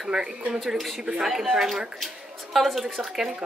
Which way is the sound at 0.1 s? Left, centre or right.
Centre.